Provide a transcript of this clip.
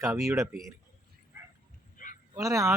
കവിയുടെ പേര്. വളരെ.